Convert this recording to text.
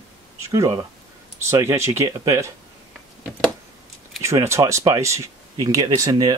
screwdriver. So you can actually get a bit, if you're in a tight space, you can get this in there.